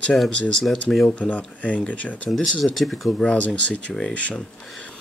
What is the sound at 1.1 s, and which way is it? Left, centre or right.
Speech, left.